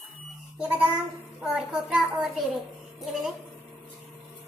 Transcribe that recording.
ये बादाम और खोपरा और मेवे ये मैंने।